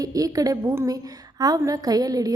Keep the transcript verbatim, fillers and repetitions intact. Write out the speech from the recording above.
ಈ ಕಡೆ ಭೂಮಿ ಹಾವನ್ನ ಕೈಯಲ್ಲಿ ಹಿಡಿಯೋ.